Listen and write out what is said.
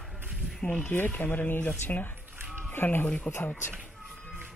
মন্দিরে ক্যামেরা নিয়ে যাচ্ছি না, এখানে হরিকথা হচ্ছে।